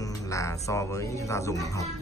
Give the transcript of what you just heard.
là so với chúng ta dùng bằng hộp.